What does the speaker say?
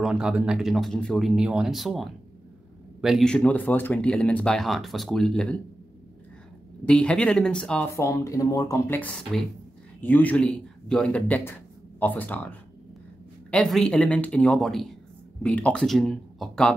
Boron, carbon, nitrogen, oxygen, fluorine, neon, and so on. Well, you should know the first 20 elements by heart for school level. The heavier elements are formed in a more complex way, usually during the death of a star. Every element in your body, be it oxygen or carbon,